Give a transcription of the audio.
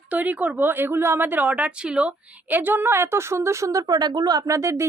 তৈরি করব, এগুলো আমাদের অর্ডার ছিল, এজন্য এত সুন্দর সুন্দর প্রোডাক্টগুলো আপনাদের।